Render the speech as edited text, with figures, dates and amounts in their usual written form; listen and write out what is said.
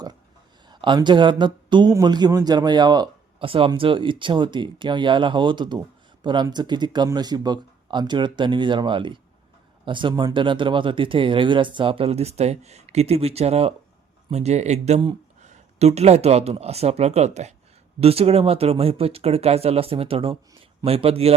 आमच्या घरातनं तू मुलगी म्हणून जन्म यावा असं आमचं इच्छा होती किंवा यायला हवं होतं तू, पण आमचं किती कमनशीब बघ, आमच्याकडे तन्वी जन्माला आली. असं म्हटल्यानंतर मात्र तिथे रविराजचा आपल्याला दिसतंय किती बिचारा म्हणजे एकदम तुटलाय तो आतून, असं आपल्याला कळत आहे. दुसरीकडे मात्र महिपतकडे काय चाललं असतं मित्रांनो, महिपत गेला.